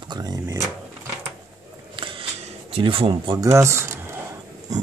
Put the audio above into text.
По крайней мере. Телефон погас.